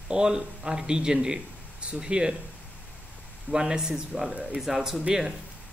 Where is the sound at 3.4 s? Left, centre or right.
Centre.